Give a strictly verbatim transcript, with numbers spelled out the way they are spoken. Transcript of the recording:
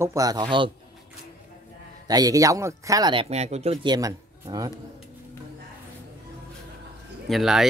Phúc Thọ Hương. Tại vì cái giống nó khá là đẹp nha cô chú anh chị em mình. Đó. Nhìn lại.